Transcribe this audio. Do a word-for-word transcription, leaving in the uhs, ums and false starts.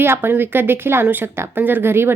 आपण विकत देखील आणू शकता, पण जर घरी.